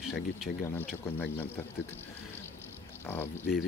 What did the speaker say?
Segítséggel nem csak, hogy megmentettük a